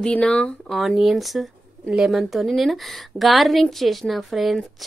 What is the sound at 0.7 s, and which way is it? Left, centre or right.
Speech, centre.